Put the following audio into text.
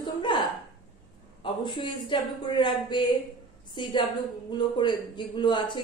তোমরা অবশ্যই SW করে রাখবে, CW গুলো করে যেগুলো আছে।